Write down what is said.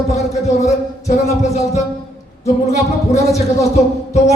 पगार कधी होणार आहे? चलन आपलं चालतं. जो मुलगा आपला पुण्याला शिकत असतो तो.